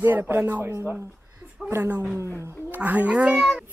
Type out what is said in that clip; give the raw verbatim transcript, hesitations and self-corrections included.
Pra não, pra não arranhar.